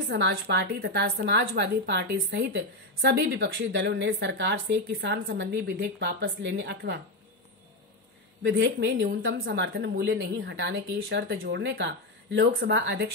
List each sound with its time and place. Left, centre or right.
0.1 s a woman's voice: right
8.5 s a woman's voice: right